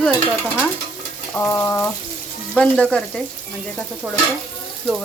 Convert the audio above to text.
तो आता हा बंद करते, म्हणजे कसं थोडंसं स्लो.